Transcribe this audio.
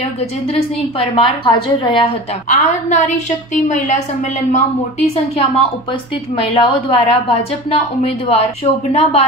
ગજેન્દ્રસિંહ પરમાર હાજર રહ્યા હતા. આ નારી શક્તિ મહિલા સંમેલનમાં મોટી સંખ્યામાં ઉપસ્થિત મહિલાઓ દ્વારા ભાજપના ઉમેદવાર શોભના.